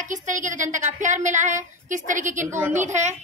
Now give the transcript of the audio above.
किस तरीके का जनता का प्यार मिला है, किस तरीके की इनको उम्मीद है।